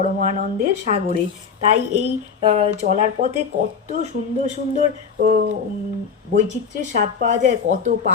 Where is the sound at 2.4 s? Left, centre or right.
Right.